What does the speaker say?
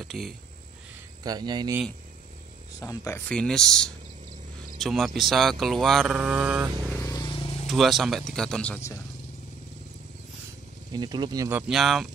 Jadi kayaknya ini sampai finish cuma bisa keluar 2-3 ton saja. Ini dulu penyebabnya.